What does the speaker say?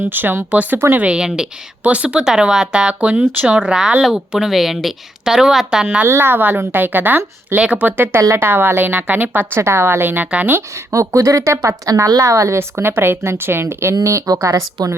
కొంచెం పసుపును వేయండి. పసుపు తర్వాత కొంచెం రాళ్ళ ఉప్పును వేయండి. తరువాత నల్ల ఆవాలు ఉంటాయి కదా, లేకపోతే తెల్లటి ఆవాలైనా కానీ పచ్చటి ఆవాలైనా కానీ కుదిరితే నల్ల ఆవాలు వేసుకునే ప్రయత్నం చేయండి. ఎన్ని ఒక అర స్పూన్.